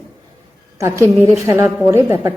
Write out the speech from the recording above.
তাকে মেরে ফেলার পরে ব্যাপারটা।